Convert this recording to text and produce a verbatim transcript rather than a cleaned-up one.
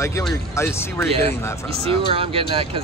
I get where you're, I see where you're getting that from. You see where I'm getting that, because.